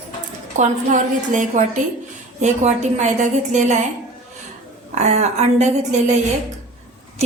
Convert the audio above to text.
Cornflower घेतलं एक वाटी, एक वाटी मैदा घेतलेला आहे, अंडं घेतलेलं आहे एक.